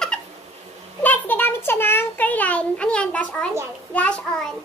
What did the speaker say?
Next, gagamit siya ng Careline. Ano yan? Blush on? Yes. Blush on.